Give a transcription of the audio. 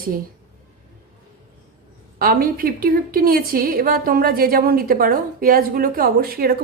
আমি 50-50 নিয়েছি, এবার তোমরা যে যেমন নিতে পারো। পেঁয়াজগুলোকে অবশ্যই এরকম।